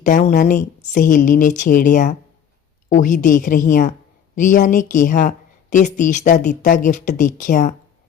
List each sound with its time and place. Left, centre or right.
0.0 s a woman's voice: left